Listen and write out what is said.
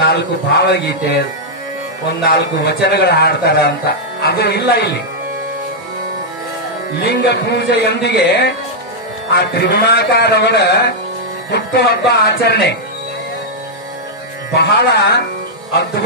ನಾಲ್ಕು ಭಾವಗೀತೆ, ಒಂದ್ ನಾಲ್ಕು ವಚನಗಳು ಹಾಡ್ತಾರ ಅಂತ ಅದು ಇಲ್ಲ ಇಲ್ಲಿ. ಲಿಂಗ ಪೂಜೆಯೊಂದಿಗೆ ಆ ತ್ರಿಗುಣಾಕಾರವರ ಹುಟ್ಟುಹಬ್ಬ ಆಚರಣೆ ಬಹಳ ಅದ್ಭುತ.